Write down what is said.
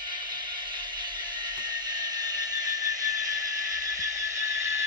(no speech)